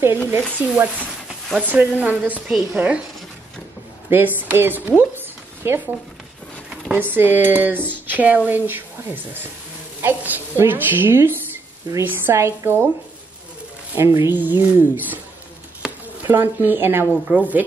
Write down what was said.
Let's see what's written on this paper. This is, whoops, careful. This is challenge, what is this? Reduce, recycle, and reuse. Plant me and I will grow.